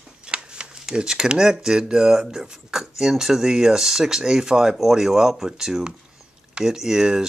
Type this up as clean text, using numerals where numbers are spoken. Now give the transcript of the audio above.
It's connected into the 6A5 audio output tube. It is